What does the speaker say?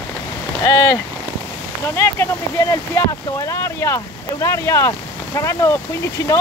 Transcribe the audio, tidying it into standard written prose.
Non è che non mi viene il fiato, è l'aria, è un'aria, saranno 15 nodi.